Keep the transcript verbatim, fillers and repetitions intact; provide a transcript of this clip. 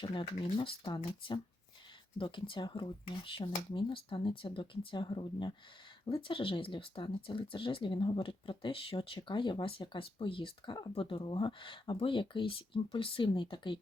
Що неодмінно станеться до кінця грудня. Що неодмінно станеться до кінця грудня. Лицар жезлів станеться. Лицар жезлів, він говорить про те, що чекає вас якась поїздка або дорога, або якийсь імпульсивний такий.